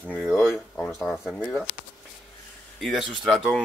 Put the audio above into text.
Encendido hoy, aún está encendida. Y de sustrato.